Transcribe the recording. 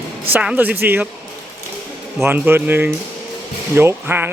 3-14ครับ บอลเปิดหนึ่ง ยกห่าง